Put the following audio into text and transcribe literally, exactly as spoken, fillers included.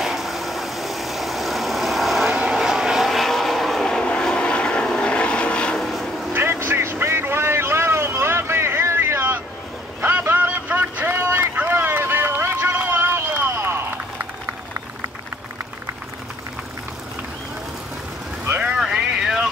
Dixie Speedway, let 'em, let me hear ya. How about it for Terry Gray, the original outlaw? There he is.